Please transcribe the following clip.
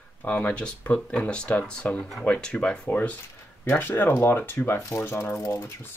I just put in the studs some white 2x4s. We actually had a lot of 2x4s on our wall, which was